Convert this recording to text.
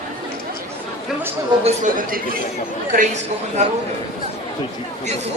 Неможливо висловити біль українського народу від.